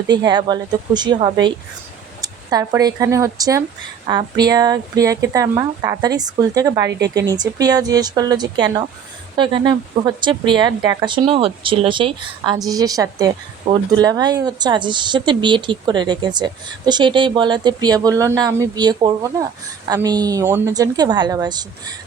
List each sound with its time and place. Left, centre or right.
0.1 s speech: centre